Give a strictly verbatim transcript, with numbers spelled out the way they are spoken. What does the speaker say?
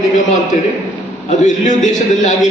ನಿಗಮ ಅಂತೇಳಿ. ಅದು ಎಲ್ಲಿಯೂ ದೇಶದಲ್ಲಿ ಆಗಿ.